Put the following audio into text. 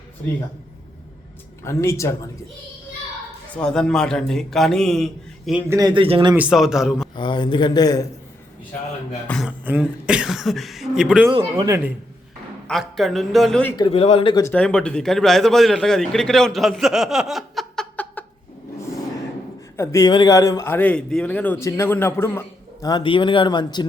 ఫ్రీగా అన్నీ ఇచ్చారు మనకి. సో అదనమాట అండి. కానీ ఈ ఇంటిని అయితే నిజంగానే మిస్ అవుతారు. ఎందుకంటే విశాలంగా. ఇప్పుడు ఉండండి, అక్కడ నుండి వాళ్ళు ఇక్కడ పిలవాలంటే కొంచెం టైం పట్టుద్ది. కానీ ఇప్పుడు హైదరాబాద్లో ఎట్లా కాదు, ఇక్కడిక్కడే ఉంటారు అంతా. దీవెని గారు, అరే దీవెని గారు నువ్వు చిన్నగా ఉన్నప్పుడు దీవెని గారు మంచి.